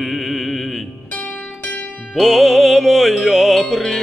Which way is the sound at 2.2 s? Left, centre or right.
Centre.